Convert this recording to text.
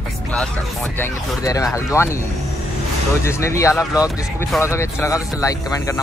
First class पहुंच जाएंगे थोड़ी देर में हल्द्वानी। तो जिसने भी वाला ब्लॉग जिसको भी थोड़ा सा भी अच्छा लगा तो उसे लाइक कमेंट करना।